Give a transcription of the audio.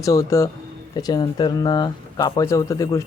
होतं, त्याच्यानंतर कापायचं होतं ते गोष्ट.